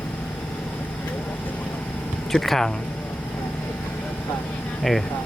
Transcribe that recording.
ชุดข้าง เออ